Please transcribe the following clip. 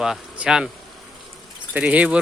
वा, छान. तरी हे.